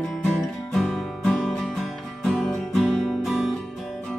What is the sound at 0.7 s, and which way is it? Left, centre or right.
Music, centre.